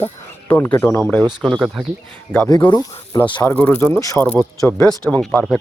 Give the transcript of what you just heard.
টনকে ton আমরা use করে থাকি। গাভী গরু প্লাস ষাঁড় গরুর জন্য সর্বোচ্চ বেস্ট এবং পারফেক্ট।